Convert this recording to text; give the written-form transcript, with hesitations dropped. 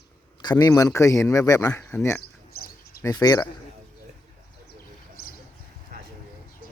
คันนี้เหมือนเคยเห็นแวบๆนะอันเนี้ย ในเฟซอะ